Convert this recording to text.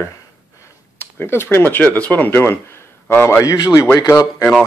I think that's pretty much it. That's what I'm doing. I usually wake up and I'll